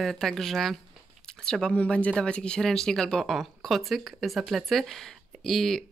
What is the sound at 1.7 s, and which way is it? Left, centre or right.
Speech, left.